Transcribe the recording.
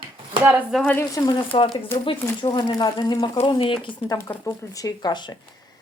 Зараз взагалі все можна салатик зробити, нічого не треба, ні макарони якісь, ні там картоплю чи каші.